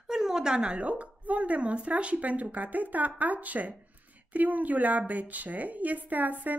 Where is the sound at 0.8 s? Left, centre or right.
Right.